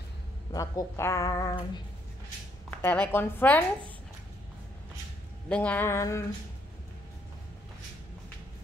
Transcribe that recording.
Melakukan teleconference dengan.